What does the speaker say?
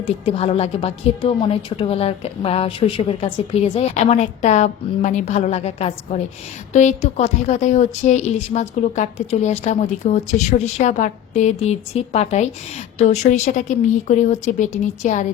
দেখতে ভালো লাগে বা খেতেও মনে হয় ছোটোবেলার বা শৈশবের কাছে ফিরে যায়, এমন একটা মানে ভালো লাগা কাজ করে। তো এই তো কথায় কথায় হচ্ছে ইলিশ মাছগুলো কাটতে চলে আসলাম। ওদিকে হচ্ছে সরিষা বাটতে দিয়েছি পাটায়, তো সরিষাটাকে মিহি করে হচ্ছে বেটে নিচ্ছে। আর